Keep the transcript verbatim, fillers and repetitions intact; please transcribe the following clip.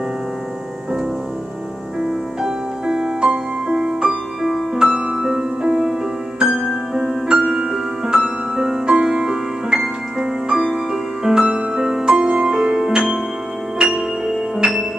(no speech)